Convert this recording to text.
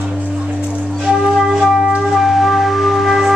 (no speech)